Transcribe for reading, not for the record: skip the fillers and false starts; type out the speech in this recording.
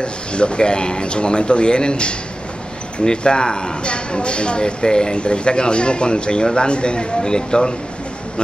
Los que en su momento vienen. En esta entrevista que nos dimos con el señor Dante, director.